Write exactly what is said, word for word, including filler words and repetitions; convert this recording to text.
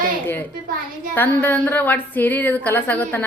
ಅಂತೇಳಿ. ತಂದಂದ್ರ ಒಟ್ಟು ಸೇರಿ ಅದು ಕಲಸ್ ಆಗುತ್ತನ.